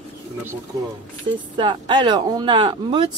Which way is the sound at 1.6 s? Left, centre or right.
Centre.